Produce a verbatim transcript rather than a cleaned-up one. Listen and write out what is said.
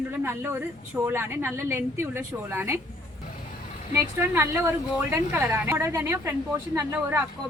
നല്ല ഒരു ഷോളാണ്, നല്ല ലെങ്തി ഉള്ള ഷോളാണ്. നെക്സ്റ്റ് വൺ നല്ല ഒരു ഗോൾഡൻ കളറാണ്. മോഡൽ തന്നെ. ഫ്രണ്ട് പോർഷൻ നല്ല ഒരു അക്കോ.